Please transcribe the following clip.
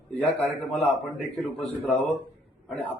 या कार्यक्रमाला आपण देखील उपस्थित राहावं आणि.